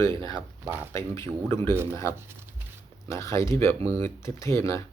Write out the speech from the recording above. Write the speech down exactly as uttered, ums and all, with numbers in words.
เลยนะครับ บ่าเต็มผิวเดิมๆนะครับ นะใครที่แบบมือเทพๆนะ